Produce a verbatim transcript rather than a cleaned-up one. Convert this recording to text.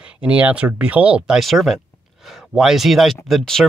And he answered, Behold, thy servant. Why is he thy, the servant?